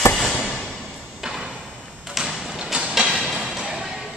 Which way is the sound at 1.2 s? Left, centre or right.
Centre.